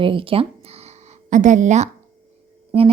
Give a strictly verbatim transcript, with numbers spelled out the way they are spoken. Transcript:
ഉപയോഗിക്കാം. അതല്ല, ഇങ്ങനെ.